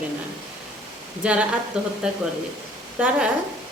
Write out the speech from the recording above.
না। যারা আত্মহত্যা করে তারা।